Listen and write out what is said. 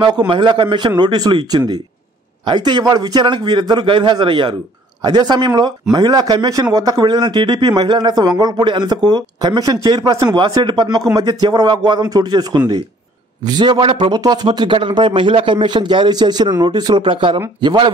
మహిళా కమిషన్ నోటీసులు ఇచ్చింది. అయితే ఇవాళ విచారణకు వీరిద్దరూ గైర్హాజరయ్యారు. అదే సమయంలో మహిళా కమిషన్ వద్దకు వెళ్లిన టీడీపీ మహిళా నేత వంగలపూడి అనితకు కమిషన్ చైర్పర్సన్ వాసిరెడ్డి పద్మకు మధ్య తీవ్ర వాగ్వాదం చోటు చేసుకుంది. విజయవాడ ప్రభుత్వాసుపత్రి ఘటనపై మహిళా కమిషన్ జారీ చేసిన నోటీసుల ప్రకారం ఇవాళ